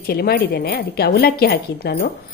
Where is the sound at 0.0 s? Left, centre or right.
Left.